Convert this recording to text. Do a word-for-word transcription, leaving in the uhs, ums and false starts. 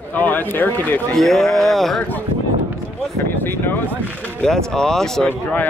Oh, that's air conditioning. Yeah. Have you seen those? That's awesome. Dry.